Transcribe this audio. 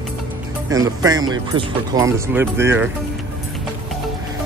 And the family of Christopher Columbus lived there.